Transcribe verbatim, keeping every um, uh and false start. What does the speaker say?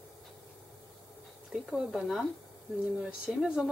Тыква, банан, льняное семя.